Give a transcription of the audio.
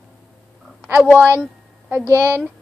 I won again.